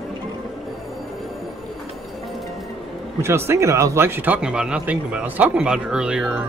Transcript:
Which I was thinking about, I was actually talking about it, not thinking about it. I was talking about it earlier.